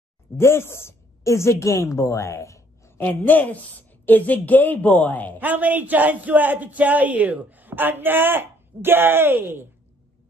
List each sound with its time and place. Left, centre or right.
0.4 s a woman's voice: left
3.0 s a woman's voice: left
5.4 s a man's voice: right